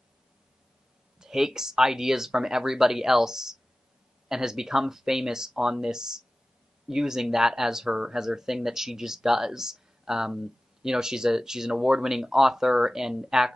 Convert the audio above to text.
takes ideas from everybody else and has become famous on this, using that as her thing that she just does. You know, she's an award-winning author and